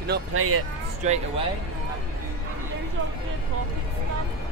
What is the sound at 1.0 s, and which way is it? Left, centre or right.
Speech, right.